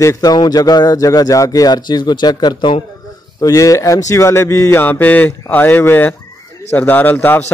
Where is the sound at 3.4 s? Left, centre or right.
Left.